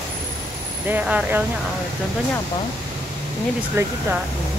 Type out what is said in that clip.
DRL-nya awet. Contohnya apa? Ini display kita ini.